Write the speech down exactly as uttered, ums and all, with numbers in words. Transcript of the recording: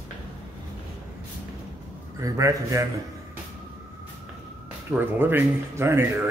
Getting back again toward the living dining area.